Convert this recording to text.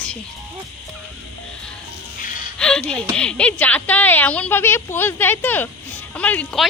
এই যাতা এমনভাবে পোজ দেয় তো আমার।